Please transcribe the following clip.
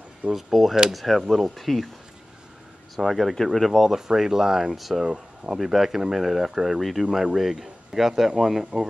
Those bullheads have little teeth, so I got to get rid of all the frayed line. So I'll be back in a minute after I redo my rig. I got that one over.